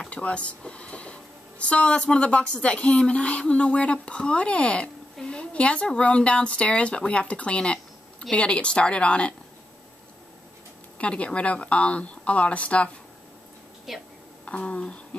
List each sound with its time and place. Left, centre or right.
0.1 s speech: left
5.2 s a sound: left
5.9 s speech: left
11.0 s speech: left
13.9 s speech: centre
14.4 s speech: left